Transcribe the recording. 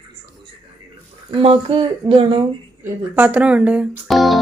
ഉമ്മാക്ക് ഇതാണോ? പാത്രം വേണ്ടേ?